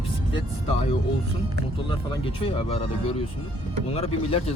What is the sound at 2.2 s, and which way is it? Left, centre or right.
Speech, centre.